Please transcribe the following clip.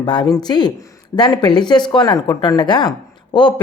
భావించి దాన్ని పెళ్లి చేసుకోవాలనుకుంటుండగా ఓ.